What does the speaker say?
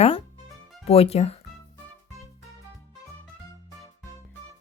Потяг.